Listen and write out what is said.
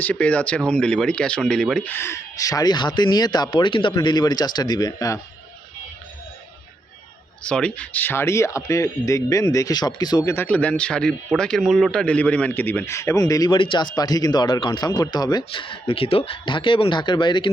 পেয়ে যাচ্ছেন home delivery, cash on delivery. Sari হাতে নিয়ে তারপরে কিন্তু আপনি ডেলিভারি চার্জটা দিবেন। সরি, শাড়ি আপনি দেখবেন, দেখে সব কিছু ওকে থাকলে দেন শাড়ির প্রোডাক্টের মূল্যটা ডেলিভারি ম্যানকে দিবেন এবং ডেলিভারি চার্জ পাঠিয়ে কিন্তু অর্ডার কনফার্ম করতে হবে। দুঃখিত, ঢাকা এবং ঢাকার বাইরে কিন্তু।